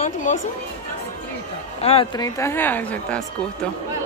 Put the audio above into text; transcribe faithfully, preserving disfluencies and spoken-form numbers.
Quanto, moço? trinta. Ah, trinta reais, já tá as curtas.